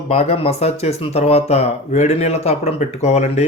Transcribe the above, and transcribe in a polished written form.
బాగా మసాజ్ చేసిన తర్వాత వేడి నీళ్ళ తాపడం పెట్టుకోవాలండి.